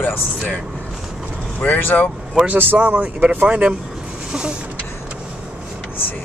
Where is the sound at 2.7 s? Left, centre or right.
Right.